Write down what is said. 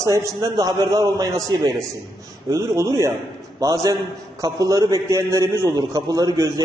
Hepsinden de haberdar olmayı nasip eylesin. Olur ya, bazen kapıları bekleyenlerimiz olur, kapıları gözleyenlerimiz.